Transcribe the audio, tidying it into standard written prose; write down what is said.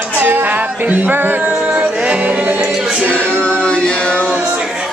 Happy birthday to you.